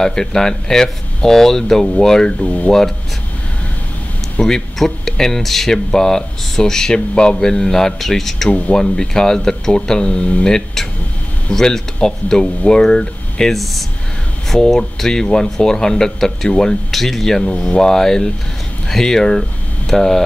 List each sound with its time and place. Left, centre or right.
0.0 s speech: centre
2.4 s speech: left
4.4 s speech: centre
8.5 s speech: left
8.7 s speech: centre
16.9 s speech: centre